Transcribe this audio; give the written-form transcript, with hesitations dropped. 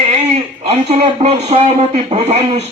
এই অঞ্চলের ব্লক সভাপতি প্রধান।